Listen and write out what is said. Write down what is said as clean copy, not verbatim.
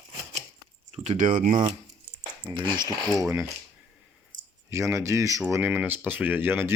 Тут іде одна, дві штуковини. Я надіюсь, що вони мене спасуть. Я надіюсь,